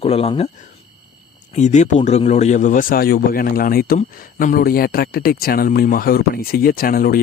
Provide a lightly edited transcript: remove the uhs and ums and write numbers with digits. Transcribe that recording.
கொள்ளலாங்க. இதே போன்ற உங்களுடைய விவசாய உபகரணங்கள் அனைத்தும் நம்மளுடைய Tractor Tech channel மூலியமாக விற்பனை செய்ய சேனலுடைய